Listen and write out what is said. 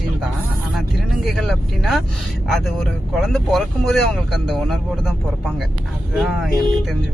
தான். ஆனால் திருநங்கைகள் அப்படின்னா அது ஒரு குழந்தை பிறக்கும் போதே அவங்களுக்கு அந்த உணர்வோடு தான் பிறப்பாங்க. அதுதான் எனக்கு தெரிஞ்ச.